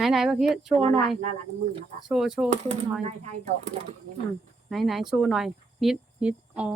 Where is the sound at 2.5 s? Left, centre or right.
Right.